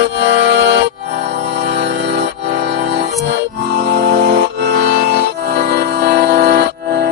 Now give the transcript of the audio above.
(no speech)